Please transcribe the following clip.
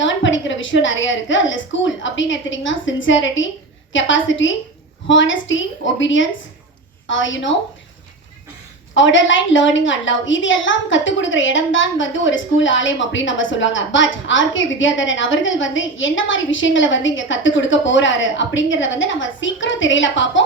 Learn பண்ணிக்கிற விஷயம் நிறைய இருக்கு. அதில் ஸ்கூல் அப்படின்னு எடுத்துட்டிங்கன்னா sincerity, capacity, honesty, obedience, orderline learning and love, இது எல்லாம் கற்றுக் கொடுக்குற இடம் தான் வந்து ஒரு ஸ்கூல் ஆலயம் அப்படின்னு நம்ம சொல்லுவாங்க. பட் ஆர்கே வித்யாதரன் அவர்கள் வந்து என்ன மாதிரி விஷயங்களை வந்து இங்கே கற்றுக் கொடுக்க போறாரு அப்படிங்கிறத வந்து நம்ம சீக்கிரம் திரையில பார்ப்போம்.